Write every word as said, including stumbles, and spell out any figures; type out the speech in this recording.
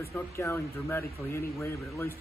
It's not going dramatically anywhere, but at least